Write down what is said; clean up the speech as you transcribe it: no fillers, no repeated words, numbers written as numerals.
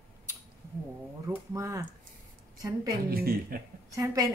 โอ้โหรุกมาก ฉันเป็น